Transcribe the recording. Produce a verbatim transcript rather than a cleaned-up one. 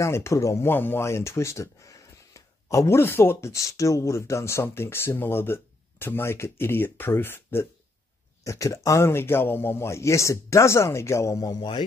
Only put it on one way and twist it. I would have thought that Stihl would have done something similar that to make it idiot-proof, that it could only go on one way. Yes, it does only go on one way.